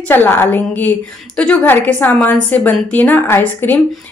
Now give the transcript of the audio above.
चला लेंगे। तो जो घर के सामान से बनती है ना आइसक्रीम,